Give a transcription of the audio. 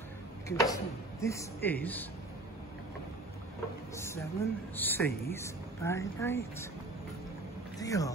You can see this is Seven Seas by Night. The